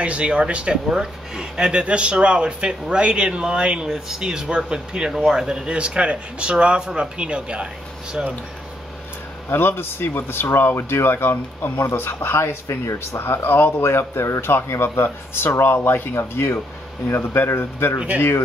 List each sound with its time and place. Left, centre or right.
0.0 s speech: right
0.8 s speech: centre
9.5 s speech: left
11.8 s speech: left
13.7 s speech: left